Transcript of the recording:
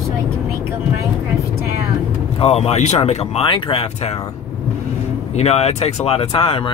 So I can make a Minecraft town. Oh my, you trying to make a Minecraft town? You know, it takes a lot of time, right?